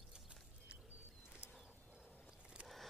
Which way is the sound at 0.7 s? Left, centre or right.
Right.